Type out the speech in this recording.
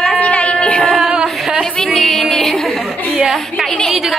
Kasih Kak ini. Ini. Iya. Kak ini juga.